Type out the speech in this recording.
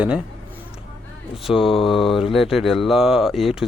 So related ಎಲ್ಲ A to.